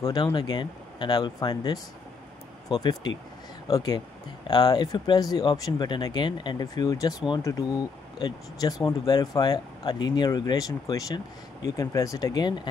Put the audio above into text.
Go down again and I will find this 450. Okay, if you press the option button again, and if you just want to verify a linear regression question, you can press it again.